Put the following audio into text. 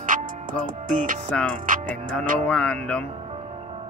Go beat some and no random.